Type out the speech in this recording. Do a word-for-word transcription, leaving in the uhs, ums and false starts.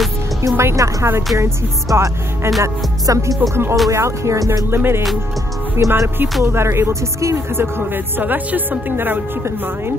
You might not have a guaranteed spot, and that some people come all the way out here and they're limiting the amount of people that are able to ski because of COVID. So that's just something that I would keep in mind.